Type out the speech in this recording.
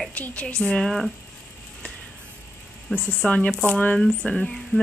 Teachers. Yeah. Mrs. Sonia Pullins and